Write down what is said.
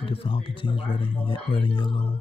Different hockey teams, red and yellow.